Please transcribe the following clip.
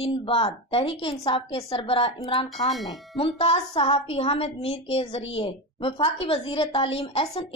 दिन बाद तहरीक इंसाफ के सरबराह इमरान खान ने मुमताज़ सहाफ़ी हामिद मीर के जरिए वफाकी वज़ीर तालीम अहसन।